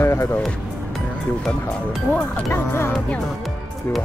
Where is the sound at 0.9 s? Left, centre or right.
Centre.